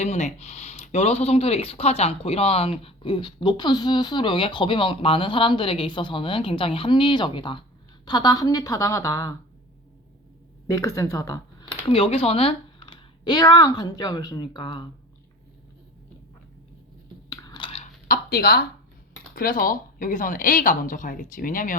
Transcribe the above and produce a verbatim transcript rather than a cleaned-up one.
때문에 여러 소송들에 익숙하지 않고 이러한 그 높은 수수료에 겁이 많은 사람들에게 있어서는 굉장히 합리적이다. 타당, 합리타당하다. make sense하다. 그럼 여기서는 이러한 관점이니까 앞뒤가 그래서 여기서는 A가 먼저 가야겠지. 왜냐면.